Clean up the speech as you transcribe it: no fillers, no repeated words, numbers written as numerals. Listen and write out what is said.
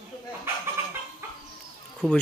খুবই।